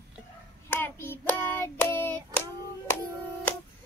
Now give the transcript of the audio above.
Happy birthday to you.